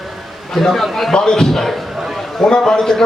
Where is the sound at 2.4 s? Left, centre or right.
Left.